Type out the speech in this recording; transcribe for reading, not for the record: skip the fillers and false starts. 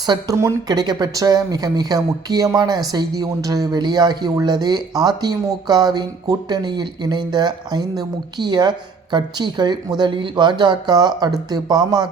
சற்று முன் கிடைக்கப்பெற்ற மிக மிக முக்கியமான செய்தி ஒன்று வெளியாகி உள்ளது. அதிமுகவின் கூட்டணியில் இணைந்த 5 முக்கிய கட்சிகள், முதலில் பாஜக, அடுத்து பாமக.